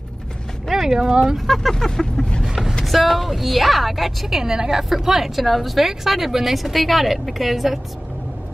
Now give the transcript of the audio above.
There we go, Mom. So yeah, I got chicken and I got fruit punch, and I was very excited when they said they got it because that's